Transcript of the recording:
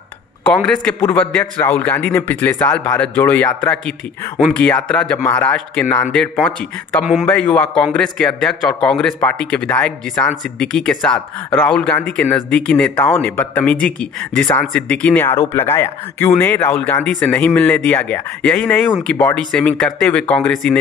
कांग्रेस के पूर्व अध्यक्ष राहुल गांधी ने पिछले साल भारत जोड़ो यात्रा की थी। उनकी यात्रा जब महाराष्ट्र के नांदेड़ पहुंची तब मुंबई युवा कांग्रेस के अध्यक्ष और कांग्रेस पार्टी के विधायक जिशान सिद्दीकी के साथ राहुल गांधी के नजदीकी नेताओं ने बदतमीजी की। जिशान सिद्दीकी ने आरोप लगाया कि उन्हें राहुल गांधी से नहीं मिलने दिया गया। यही नहीं, उनकी बॉडी शेमिंग करते हुए कांग्रेसी।